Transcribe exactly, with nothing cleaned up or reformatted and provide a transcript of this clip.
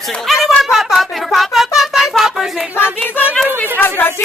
Anywhere pop, pop, paper, pop, pop, pop, pop, poppers, napalm, diesel, and space,